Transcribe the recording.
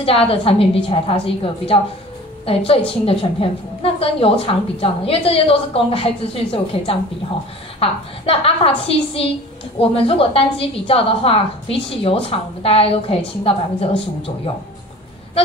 家的产品比起来，它是一个比较最轻的全片幅。那跟油厂比较呢？因为这些都是公开资讯，所以我可以这样比哈。好，那阿法7C，我们如果单机比较的话，比起油厂，我们大概都可以轻到25%左右。那